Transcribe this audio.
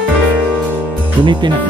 Gunitin na.